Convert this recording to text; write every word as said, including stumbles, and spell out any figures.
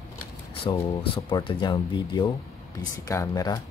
So, supported niya ang video, P C camera.